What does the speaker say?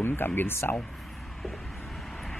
Cảm biến sau.